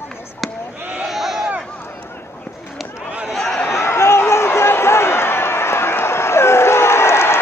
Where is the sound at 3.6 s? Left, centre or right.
Left.